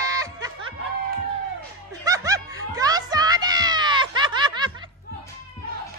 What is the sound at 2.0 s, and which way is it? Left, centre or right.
Music, centre.